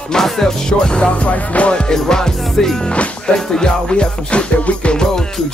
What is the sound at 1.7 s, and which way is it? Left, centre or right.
Music, centre.